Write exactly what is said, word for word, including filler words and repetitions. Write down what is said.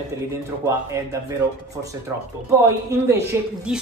Metterli dentro qua è davvero forse troppo. Poi invece di